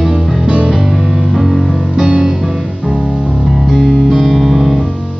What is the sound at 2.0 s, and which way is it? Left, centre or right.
Music, right.